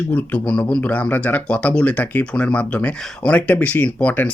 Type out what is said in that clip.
গুরুত্বপূর্ণ বন্ধুরা। আমরা যারা কথা বলে থাকি ফোনের মাধ্যমে অনেকটা বেশি ইম্পর্ট্যান্ট।